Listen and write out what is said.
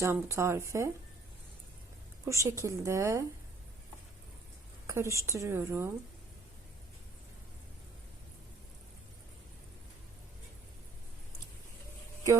Bu tarife. Bu şekilde karıştırıyorum.